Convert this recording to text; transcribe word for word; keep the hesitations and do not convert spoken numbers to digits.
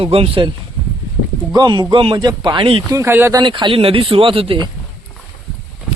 उगमस्थल. उगम उगम म्हणजे पाणी इथून खाली जातं आणि खाली नदी सुरुवात होते.